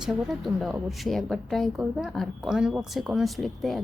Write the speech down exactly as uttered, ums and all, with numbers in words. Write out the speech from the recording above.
করে তোমরা অবশ্যই একবার ট্রাই করবে, আর কমেন্ট বক্সে কমেন্টস লিখতে।